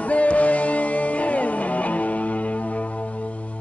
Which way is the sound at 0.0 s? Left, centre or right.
Left.